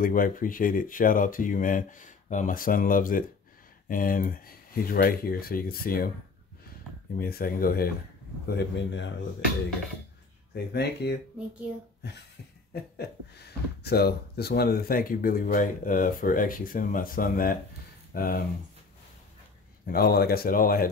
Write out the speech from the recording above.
Wright, appreciate it. Shout out to you, man. My son loves it, and he's right here so you can see him. Give me a second. Go ahead. Go ahead, bend down a little bit. There you go. Say thank you. Thank you. So just wanted to thank you, Billy Wright, for actually sending my son that. And all, like I said, all I had